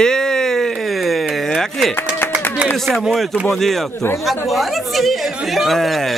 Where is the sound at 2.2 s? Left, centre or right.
Left.